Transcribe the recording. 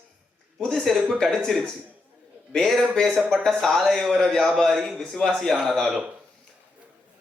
புது செருப்பு கடிச்சிருச்சு. பேரம் பேசப்பட்ட சாலையோர வியாபாரியின் விசுவாசி ஆனதாலோ.